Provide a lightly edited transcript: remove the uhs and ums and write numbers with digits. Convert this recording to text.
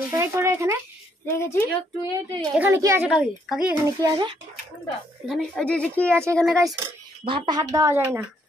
এই করে এখানে রেখেছি। এখানে কি আছে কাকি? কাকি এখানে কি আছে? এখানে ওই যে কি আছে এখানে গাইস, ভাতে হাত দেওয়া যায় না।